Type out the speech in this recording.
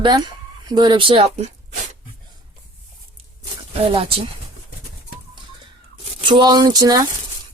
Ben böyle bir şey yaptım. Öyle açayım. Çuvalın içine.